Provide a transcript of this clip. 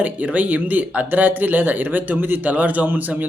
28 అర్ధరాత్రి లేదా 29 తెల్లవారుజామున సమయంలో.